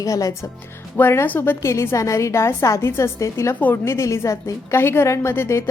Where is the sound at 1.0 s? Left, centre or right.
Left.